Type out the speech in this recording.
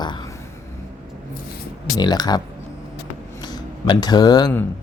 นี่แหละครับ บันเทิง